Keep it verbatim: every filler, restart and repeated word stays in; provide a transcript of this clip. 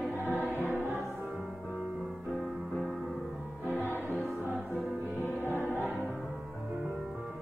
I am lost, and I just want to feel alive.